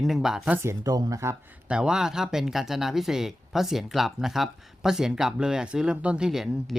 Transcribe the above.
1 บาทพระเศียรตรงนะครับ แต่ว่าถ้าเป็นกาญจนาภิเษกพระเศียรกลับนะครับ พระเศียรกลับเลยซื้อเริ่มต้นที่เหรียญ